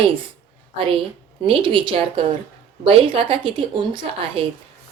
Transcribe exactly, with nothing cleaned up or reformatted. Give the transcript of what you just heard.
अरे, नीट विचार कर, बैल काका किती उंच आहेत.